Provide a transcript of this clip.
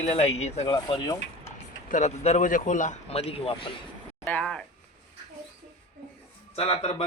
केलेला आहे हे सगळा प्रयोग. तर आता दरवाजा खोला, मध्ये घेऊ आपण. चला तर.